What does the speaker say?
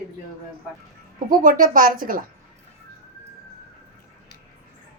உப்பு போட்டு இப்போ அரைச்சிக்கலாம்.